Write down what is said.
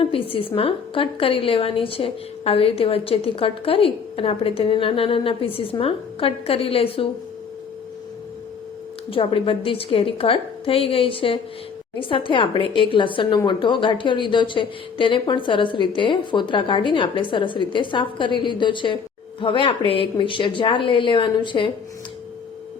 પીસીસમાં cut કરી લેવાની છે. આવી રીતે વચ્ચેથી કટ કરી અને આપણે તેને નાના નાના પીસીસમાં કટ કરી લેશું. જો, આપણી બધી જ કેરી કટ થઈ ગઈ છે. એની સાથે આપણે એક લસણનો મોટો ગાંઠિયો લીધો છે. તેને પણ સરસ રીતે ફોતરા કાઢીને આપણે સરસ રીતે સાફ કરી લીધો છે. હવે આપણે એક મિક્સર જાર લઈ લેવાનું છે.